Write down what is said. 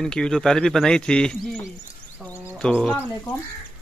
इनकी वीडियो पहले भी बनाई थी। जी, तो अस्सलाम वालेकुम।